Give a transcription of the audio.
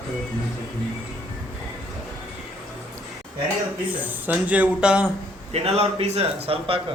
ಯಾರಿಗಾರ ಪೀಸ್? ಸಂಜೆ ಊಟ. ತಿನ್ನಲ್ಲ ಅವ್ರ ಪೀಸ್ ಸ್ವಲ್ಪ ಹಾಕು.